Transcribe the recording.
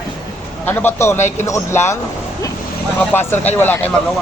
Ano ba to? Nakikinood lang? Mga pastor kayo, wala kayong magawa.